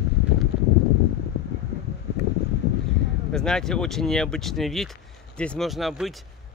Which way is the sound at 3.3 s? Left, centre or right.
Centre.